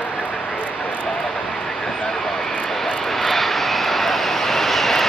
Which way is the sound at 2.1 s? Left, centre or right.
Centre.